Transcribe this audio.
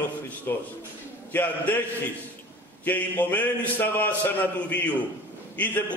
Ο Χριστός. Και αντέχεις και υπομένεις τα βάσανα του βίου, είτε που